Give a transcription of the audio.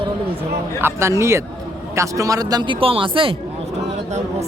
আপনার নিয়ত। কাস্টমারের দাম কি কম আছে? কাস্টমারের দাম।